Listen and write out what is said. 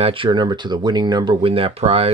Match your number to the winning number, win that prize.